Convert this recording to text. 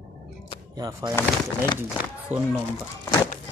Yeah, fire select the phone number.